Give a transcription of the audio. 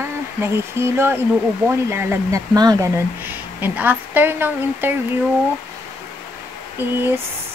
Nahihilo, inuubo, nilalagnat, mga ganun. And after ng interview is